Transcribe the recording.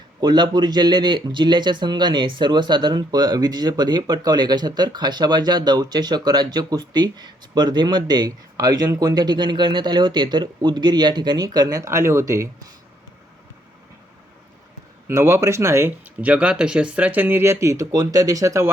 कोल्हापूर जिल्ह्याच्या संघाने सर्वसाधारण विजेतेपद हे पटकावले. कशा? तर खाशाबा जाधव चषक राज्य कुस्ती स्पर्धेमध्ये. आयोजन कोणत्या ठिकाणी करण्यात आले होते? तर उदगीर या ठिकाणी करण्यात आले होते. नववा प्रश्न आहे, जगात शस्त्राच्या निर्यातीत कोणत्या देशाचा